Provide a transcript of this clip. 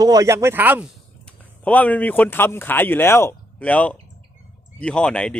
ผมบอกยังไม่ทำ เพราะว่ามันมีคนทำขายอยู่แล้ว แล้ว ยี่ห้อไหนดี